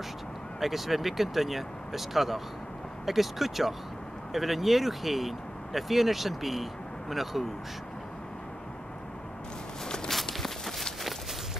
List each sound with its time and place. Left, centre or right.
0.6 s speech: centre
9.8 s walk: centre
10.3 s a sound: centre